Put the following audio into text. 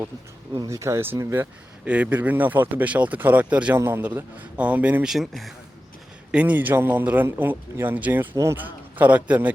Bond'un hikayesini ve birbirinden farklı 5-6 karakter canlandırdı. Ama benim için en iyi canlandıran yani James Bond karakterine.